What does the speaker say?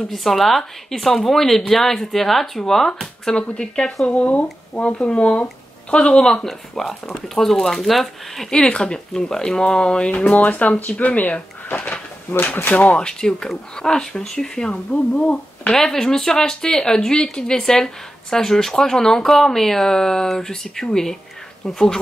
Assouplissant là, il sent bon, il est bien, etc. Tu vois. Donc ça m'a coûté 4 € ou un peu moins. 3,29 €, voilà, ça m'a coûté 3,29 € et il est très bien. Donc voilà, il m'en reste un petit peu, mais moi je préfère en racheter au cas où. Ah, je me suis fait un bobo. Bref, je me suis racheté du liquide vaisselle. Ça, je crois que j'en ai encore, mais je sais plus où il est. Donc faut que je